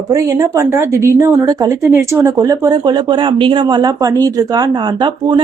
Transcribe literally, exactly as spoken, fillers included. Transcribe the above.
அப்புறம் என்ன பண்றா, திடீர்னு அவனோட கழுத்தை நெரிச்சு உன்னை கொல்ல போறேன் கொல்ல போறேன் அப்படிங்கிற மாதிரிலாம் பண்ணிட்டு இருக்கா. நான் தான் பூனை.